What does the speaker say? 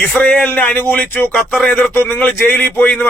ഇസ്രയേലിനെ അനുകൂലിച്ചു, ഖത്തറിനെ എതിർത്തു, നിങ്ങൾ ജയിലിൽ പോയി എന്ന്.